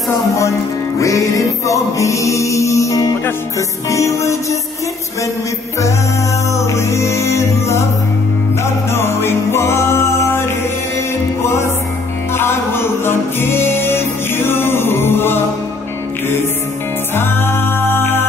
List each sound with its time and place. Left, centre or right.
1.0 s music: left
6.5 s music: left
8.9 s music: left
12.4 s music: left
17.1 s music: left